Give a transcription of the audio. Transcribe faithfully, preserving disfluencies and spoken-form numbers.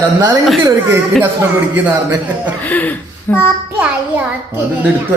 എന്നാലെങ്കിലും ഒരു കേക്ക് കഷ്ണം കുടിക്കുന്ന പറഞ്ഞ്. അത് ഇതെടുത്തു.